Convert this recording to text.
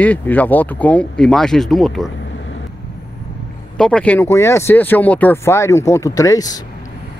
E já volto com imagens do motor. Então, para quem não conhece, esse é o motor Fire 1.3.